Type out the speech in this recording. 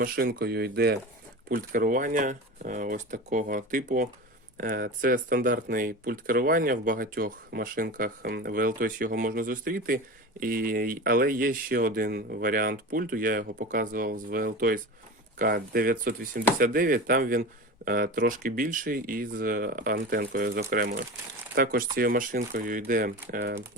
Машинкою йде пульт керування ось такого типу. Це стандартний пульт керування, в багатьох машинках WLtoys його можна зустріти, але є ще один варіант пульту, я його показував з WLtoys K989, там він трошки більший і з антенкою з окремою. Також цією машинкою йде